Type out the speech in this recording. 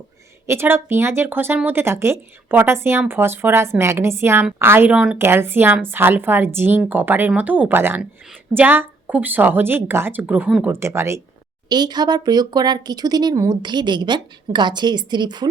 এছাড়াও পেঁয়াজের খোসার মধ্যে থাকে potassium, phosphorus, magnesium, iron, calcium, sulphur, zinc, কপারের মতো উপাদান, যা খুব সহজে গাছ গ্রহণ করতে পারে। এই খাবার প্রয়োগ করার কিছুদিনের মধ্যেই দেখবেন গাছে স্ত্রী ফুল।